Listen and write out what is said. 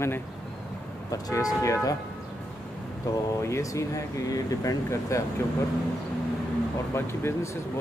मैंने परचेज़ किया था। तो ये सीन है कि ये डिपेंड करता है आपके ऊपर। और बाकी बिजनेसेस।